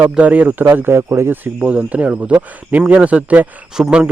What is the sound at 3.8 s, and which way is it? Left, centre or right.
Speech, centre.